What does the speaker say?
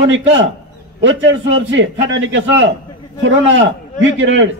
보니까 어쩔 수 없이 하나님께서 코로나 위기를.